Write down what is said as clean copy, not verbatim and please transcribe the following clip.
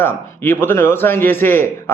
ఈ పొద్దున వ్యవసాయం చేసే.